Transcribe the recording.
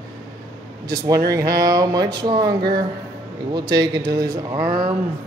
Just wondering how much longer it will take until his arm